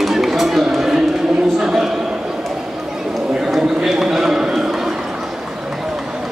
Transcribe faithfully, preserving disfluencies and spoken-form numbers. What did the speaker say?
Går snabbt där, men det går snabbare. Och verkar komma grepp om det här.